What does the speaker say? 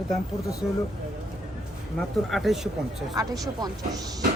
দাম পড়তেছে হলো মাত্র 2850। 2850।